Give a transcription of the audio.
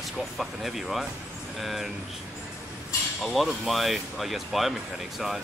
Squat fucking heavy, right? And a lot of my, I guess, biomechanics, I